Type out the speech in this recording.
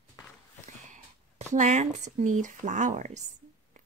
Plants need flowers.